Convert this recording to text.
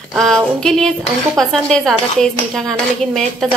उनके लिए, उनको पसंद है ज़्यादा तेज़ मीठा खाना, लेकिन मैं इतना।